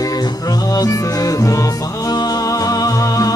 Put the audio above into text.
รักซื่อต่อฟ้า